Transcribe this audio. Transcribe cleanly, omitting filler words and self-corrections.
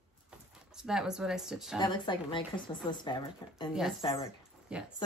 So that was what I stitched on. That looks like my Christmas list fabric and this fabric. Yes.